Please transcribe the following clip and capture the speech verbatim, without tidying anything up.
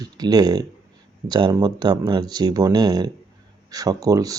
শিখলে যার মধ্যে আপনার জীবনের সকল।